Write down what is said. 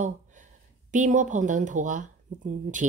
Pib muab phau ntawv nthuav nrhiav.